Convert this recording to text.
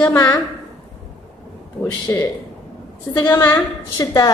个吗？不是，是这个吗？是的。